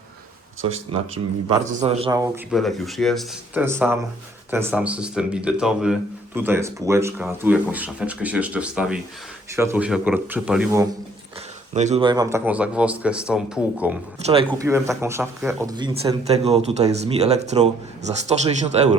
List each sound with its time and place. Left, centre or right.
0.7 s a man's voice: centre
11.7 s a man's voice: right